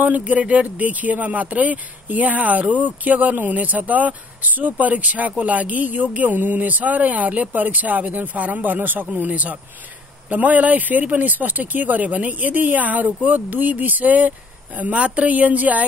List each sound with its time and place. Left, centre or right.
0.0 s speech: right